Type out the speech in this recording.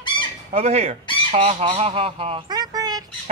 Over here. Ha ha ha ha ha.